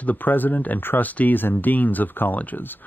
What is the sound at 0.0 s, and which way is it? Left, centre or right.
Speech, left.